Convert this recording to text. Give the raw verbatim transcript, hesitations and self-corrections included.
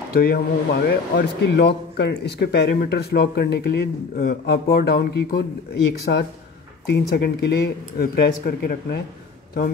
तो ये हम होम आ गए। और इसकी लॉक कर, इसके पैरामीटर्स लॉक करने के लिए अप और डाउन की को एक साथ तीन सेकंड के लिए प्रेस करके रखना है। तो हम।